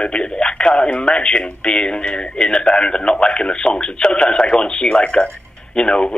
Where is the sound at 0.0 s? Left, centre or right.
Left.